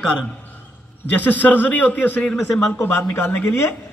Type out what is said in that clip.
कारण, जैसे सर्जरी होती है शरीर में से मल को बाहर निकालने के लिए,